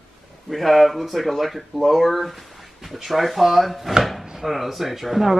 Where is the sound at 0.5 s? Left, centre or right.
Centre.